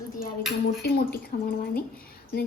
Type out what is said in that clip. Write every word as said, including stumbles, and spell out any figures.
દૂધી આવી રીતના મોટી મોટી ખમણવાની અને.